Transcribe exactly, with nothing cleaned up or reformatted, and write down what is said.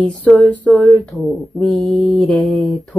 솔, 솔, 도, 미, 레, 도.